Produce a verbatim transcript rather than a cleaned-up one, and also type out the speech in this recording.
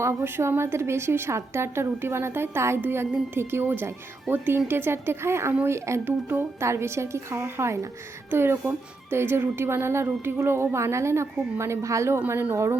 অবশ্য আমাদের বেশি ওই সাতটা আটটা রুটি বানাতে হয়, তাই দুই একদিন থেকেও যায়। ও তিনটে চারটে খায়, আমি ওই দুটো, তার বেশি আর কি খাওয়া হয় না। তো এরকম। তো এই যে রুটি বানালা, রুটিগুলো ও বানালে না খুব মানে ভালো, মানে নরম।